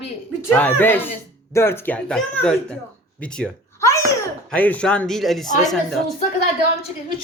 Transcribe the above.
Bitiyor. Hayır, 5 4 gel. Bak 4'ten. Bitiyor. Hayır. Hayır, şu an değil Ali, sıra sende. Aynen, sonsuza kadar devam edecek. 3.